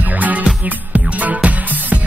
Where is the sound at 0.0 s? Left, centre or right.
Right.